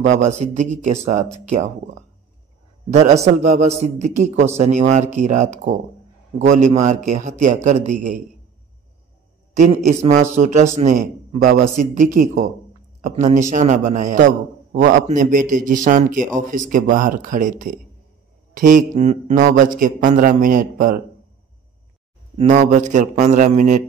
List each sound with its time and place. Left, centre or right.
0.0 s speech: right
3.3 s speech: right
9.8 s a man's voice: right
22.4 s a man's voice: right